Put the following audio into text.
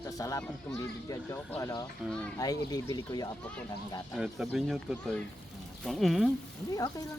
Salamat kung bibigyan niyo ako, ano, ay ibibili ko yung apo ko ng gatas. Eh, tabi niyo to, tay. Hindi, okay lang.